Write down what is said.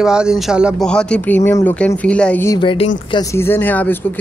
बाद इंशाल्लाह बहुत ही premium look and feel आएगी। वेडिंग का सीज़न है, आप इसको।